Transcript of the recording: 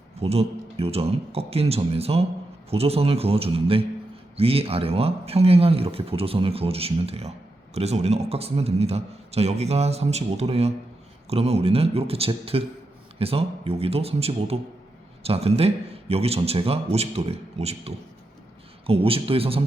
보조 요점 꺾인 점에서 보조선을 그어주는데 위아래와 평행한 이렇게 보조선을 그어주시면 돼요. 그래서 우리는 억각 쓰면 됩니다. 자, 여기가 35도래요. 그러면 우리는 이렇게 Z 해서 여기도 35도. 자, 근데 여기 전체가 50도래. 50도. 그럼 50도에서